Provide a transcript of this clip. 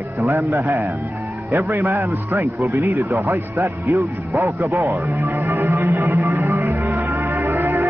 To lend a hand. Every man's strength will be needed to hoist that huge bulk aboard.